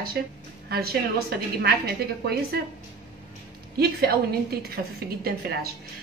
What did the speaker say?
العشاء علشان الوصفة دي تجيب معاكي نتيجة كويسة. يكفي قوي ان انت تخففي جدا في العشاء.